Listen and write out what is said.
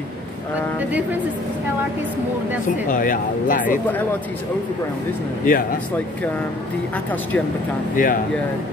But the difference is LRT is small, that's it. Yeah, light. But LRT is overground, isn't it? Yeah. It's like the Atas Jembatan. Yeah. Yeah.